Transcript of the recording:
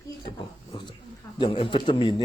อย่างแอมเฟตามีน